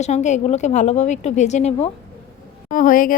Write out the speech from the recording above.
সঙ্গে এগুলোকে ভালোভাবে একটু ভেজে নেব। হয়ে গেছে।